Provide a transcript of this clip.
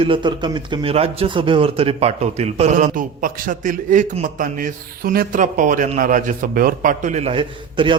दिलं तर कमीत कमी राज्यसभेवर तरी पाठवतील, परंतु पक्षातील एकमताने सुनेत्रा पवार यांना राज्यसभेवर पाठवलेलं आहे. तर या